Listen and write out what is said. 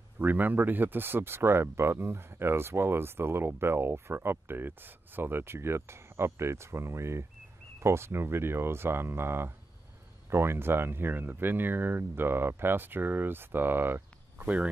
Remember to hit the subscribe button as well as the little bell for updates so that you get updates when we post new videos on goings on here in the vineyard, the pastures, the clearing.